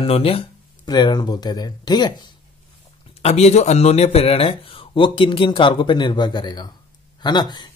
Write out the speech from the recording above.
अन्योन्य प्रेरण बोलते थे। ठीक है, अब ये जो अन्योन्य प्रेरण है वो किन किन कारकों पर निर्भर करेगा, है ना।